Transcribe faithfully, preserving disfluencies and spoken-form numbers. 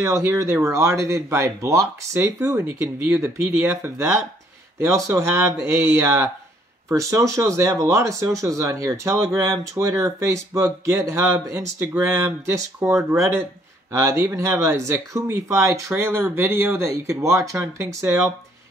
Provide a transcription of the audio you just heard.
Here, they were audited by BlockSAFU, and you can view the P D F of that. They also have a, uh, for socials, they have a lot of socials on here. Telegram, Twitter, Facebook, GitHub, Instagram, Discord, Reddit. Uh, they even have a Zakumifi trailer video that you could watch on PinkSale.